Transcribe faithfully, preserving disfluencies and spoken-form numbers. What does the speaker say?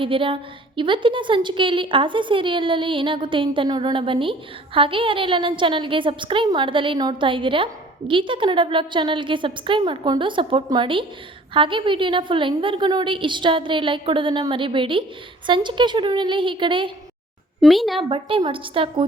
ಇದ್ದೀರಾ? ಇವತ್ತಿನ ಸಂಚಿಕೆಯಲ್ಲಿ ಆಸೆ ಸೀರಿಯಲಲ್ಲಿ ಏನಾಗುತ್ತೆ ಅಂತ ನೋಡೋಣ ಬನ್ನಿ. ಹಾಗೆ ಯಾರೆಲ್ಲ ನನ್ನ ಚಾನಲ್ಗೆ ಸಬ್ಸ್ಕ್ರೈಬ್ ಮಾಡ್ದಲೇ ನೋಡ್ತಾ ಇದ್ದೀರಾ, ಗೀತಾ ಕನ್ನಡ ಬ್ಲಾಗ್ ಚಾನಲ್ಗೆ ಸಬ್ಸ್ಕ್ರೈಬ್ ಮಾಡಿಕೊಂಡು ಸಪೋರ್ಟ್ ಮಾಡಿ. ಹಾಗೆ ವಿಡಿಯೋನ ಫುಲ್ ಎಂಡ್ವರೆಗೂ ನೋಡಿ, ಇಷ್ಟ ಆದರೆ ಲೈಕ್ ಕೊಡೋದನ್ನು ಮರಿಬೇಡಿ. ಸಂಚಿಕೆ ಶುರುವಿನಲ್ಲಿ ಈ ಕಡೆ ಮೀನಾ ಬಟ್ಟೆ ಮಡಚ್ತಾ.